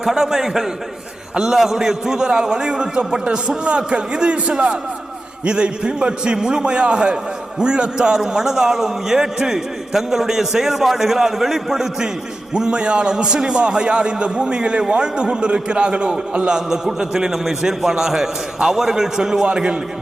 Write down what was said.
கடமைகள், அல்லாஹ்வுடைய தூதரால் வலியுறுத்தப்பட்ட சுன்னாக்கள், இது இஸ்லாம். இதை பின்பற்றி முழுமையாக உள்ளத்தாரும் மனதாலும் ஏற்று தங்களுடைய செயல்பாடுகளால் வெளிப்படுத்தி உண்மையான முஸ்லிமாக யார் இந்த பூமியிலே வாழ்ந்து கொண்டிருக்கிறார்களோ அல்லாஹ் அந்த கூட்டத்திலே நம்மை சேர்ப்பானாக. அவர்கள் சொல்லுவார்கள்.